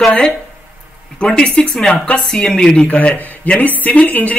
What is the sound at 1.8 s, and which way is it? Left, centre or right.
A man's voice, centre.